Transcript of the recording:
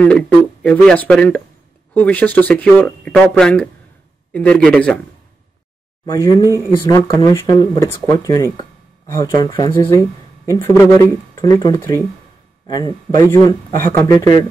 It to every aspirant who wishes to secure a top rank in their GATE exam. My journey is not conventional, but it's quite unique. I have joined Transeasy in February 2023, and by June I have completed